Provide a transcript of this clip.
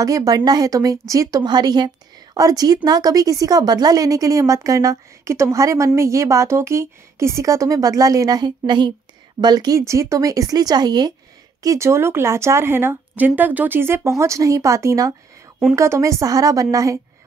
आगे बढ़ना है तुम्हें, जीत तुम्हारी है। और जीत ना कभी किसी का बदला लेने के लिए मत करना कि तुम्हारे मन में ये बात हो कि किसी का तुम्हें बदला लेना है, नहीं, बल्कि जीत तुम्हें इसलिए चाहिए कि जो लोग लाचार हैं ना, जिन तक जो चीज़ें पहुंच नहीं पाती ना, उनका तुम्हें सहारा बनना है।